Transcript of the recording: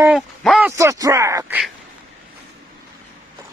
Monster Truck!